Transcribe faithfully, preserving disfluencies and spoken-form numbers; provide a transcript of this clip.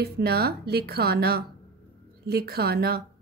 लिखना, लिखाना, लिखाना।